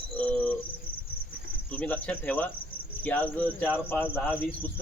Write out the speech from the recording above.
तुम्ही लक्षात ठेवा की आज 4, 5, 10, 20 पुस्तक.